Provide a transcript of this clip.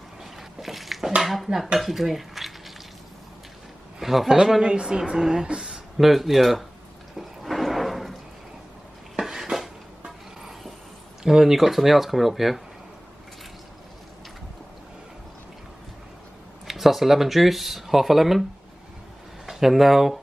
Half a lemon. No seeds in this. No, yeah. And then you got something else coming up here. So that's the lemon juice, half a lemon. And now